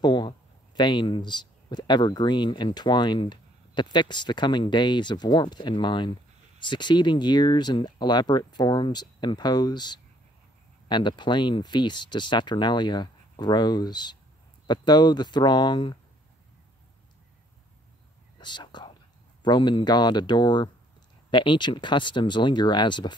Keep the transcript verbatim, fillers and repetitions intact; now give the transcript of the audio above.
Fanes, with evergreen entwined, to fix the coming days of warmth in mind. Succeeding years in elaborate forms impose, and the plain feast to Saturnalia grows. But though the throng, the so-called Roman god adore, the ancient customs linger as before.